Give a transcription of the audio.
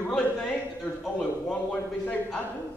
Really think that there's only one way to be saved? I do.